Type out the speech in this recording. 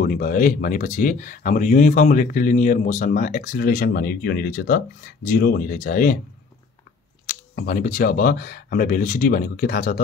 हुने भयो है। भनेपछि हाम्रो युनिफर्म रेक्टिलिनियर मोसनमा एक्सिलरेसन भनेको के हुने रहेछ त? जिरो हुने रहेछ है। भनेपछि अब हामीलाई भेलोसिटी भनेको के थाहा छ त?